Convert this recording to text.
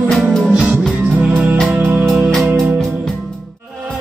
Sweetheart.